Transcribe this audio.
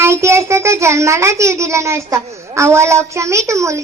माहिती असतं तर जन्मालाच येऊ दिलं नसतं. अव लक्ष्मी, तू मुलगी.